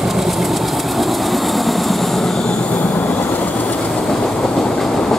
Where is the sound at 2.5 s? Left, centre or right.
Centre.